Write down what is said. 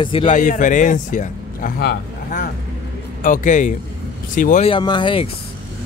Decir la diferencia. Ajá. Ajá. Ok, si vos le llamás ex.